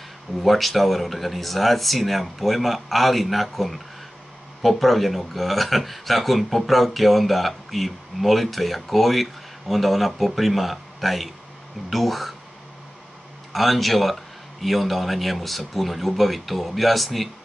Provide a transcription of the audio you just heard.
U Watchtower organizaciji, nemam pojma, ali nakon popravke onda i molitve Jakovi, onda ona poprima taj duh anđela i onda ona njemu sa puno ljubavi to objasni.